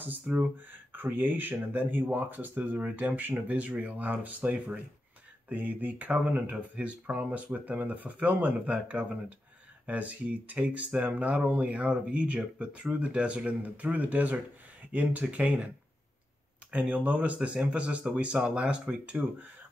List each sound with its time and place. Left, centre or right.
0.4 s speech: right
16.7 s speech: right